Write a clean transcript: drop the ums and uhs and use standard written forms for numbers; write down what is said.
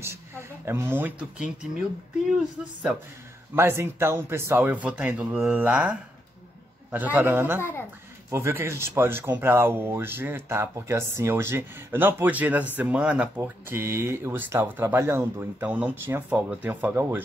É muito quente, meu Deus do céu. Mas então, pessoal, eu vou estar indo lá na Jotarana. Vou ver o que a gente pode comprar lá hoje, tá? Porque assim, hoje eu não pude ir nessa semana porque eu estava trabalhando, então não tinha folga, eu tenho folga hoje.